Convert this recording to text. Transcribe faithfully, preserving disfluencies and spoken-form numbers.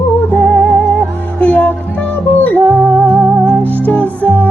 Буде, як та була, що за.